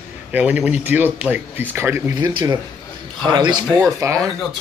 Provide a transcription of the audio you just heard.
Yeah, when you deal with like these car, we've been to at least 4 or 5.